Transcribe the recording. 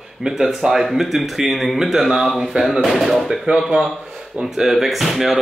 Mit der Zeit, mit dem Training, mit der Nahrung verändert sich auch der Körper und wächst mehr oder